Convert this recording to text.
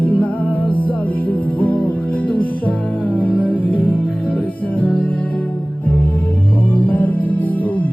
Назавжди вдвох, душа навік присягає померти з тобою.